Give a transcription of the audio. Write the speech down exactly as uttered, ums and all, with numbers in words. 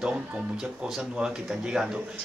Con muchas cosas nuevas que están llegando.